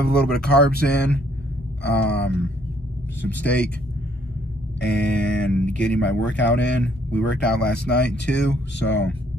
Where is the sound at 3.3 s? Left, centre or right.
Centre.